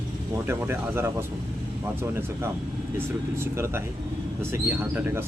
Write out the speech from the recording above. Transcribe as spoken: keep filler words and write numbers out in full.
मोठ्या मोठ्या आजारापासून वाचवण्याचं काम हे श्री तुलसी करत आहे. जसं की हार्ट अटॅक.